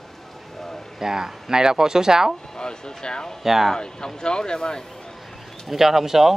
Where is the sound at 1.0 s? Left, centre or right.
Centre.